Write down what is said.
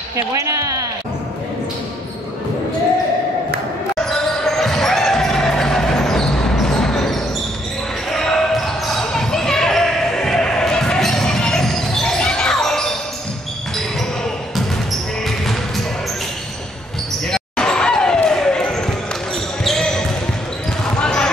¡Qué buena!